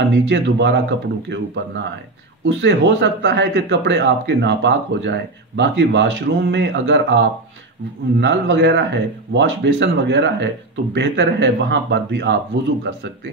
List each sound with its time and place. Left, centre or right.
0.1 s speech: right